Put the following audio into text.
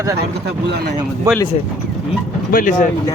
আর কথা বোঝা নাই আমাদের। বলিছে বলিছে।